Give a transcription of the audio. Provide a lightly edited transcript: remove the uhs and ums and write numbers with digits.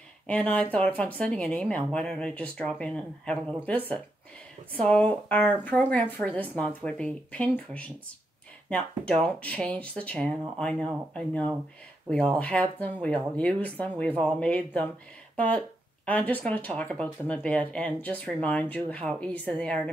And I thought if I'm sending an email, why don't I just drop in and have a little visit? So our program for this month would be pincushions. Now, don't change the channel. I know, I know. We all have them. We all use them. We've all made them. But I'm just going to talk about them a bit and just remind you how easy they are to